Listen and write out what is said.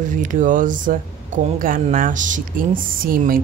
Maravilhosa com ganache em cima.